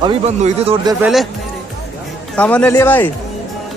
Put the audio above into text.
अभी बंद हुई थी थोड़ी देर पहले। सामान ले लिया भाई।